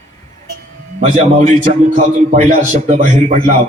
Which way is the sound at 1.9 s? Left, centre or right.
Right.